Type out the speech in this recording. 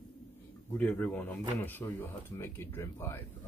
Good everyone, I'm going to show you how to make a drainpipe.